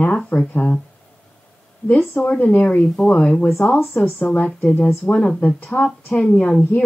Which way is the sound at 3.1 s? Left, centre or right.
Left.